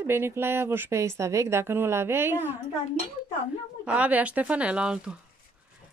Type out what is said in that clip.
Bine că l-ai avut și pe ăsta vechi, dacă nu l-aveai. Da, mi-am uitat. Avea Ștefanel altul.